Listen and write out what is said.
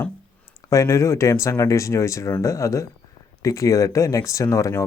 അപ്പോൾ അതിനൊരു terms and condition ചോദിച്ചിട്ടുണ്ട്. അത് ടിക്ക് ചെയ്തിട്ട് നെക്സ്റ്റ് എന്ന് പറഞ്ഞ.